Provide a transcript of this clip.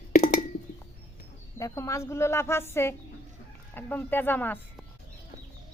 দেখো মাছগুলো লাফাচ্ছে, একদম তেজা মাছ।